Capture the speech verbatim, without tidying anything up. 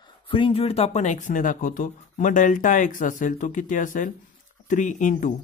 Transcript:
Fringe width आपण एक्सने दाखवतो. मग delta x असेल तो किती असेल? Three into.